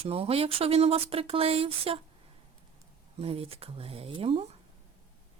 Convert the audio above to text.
Якщо він у вас приклеївся, ми відклеїмо.